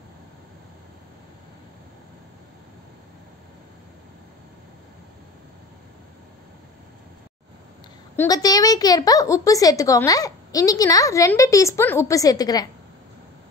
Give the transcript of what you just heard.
உங்கள் தேவைக்கு ஏற்ப உப்பு சேர்த்துக்கோங்க. இன்றைக்கி நான் 2 டீஸ்பூன் உப்பு சேர்த்துக்கிறேன்.